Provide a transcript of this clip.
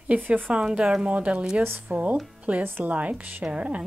If you found our model useful, please like, share and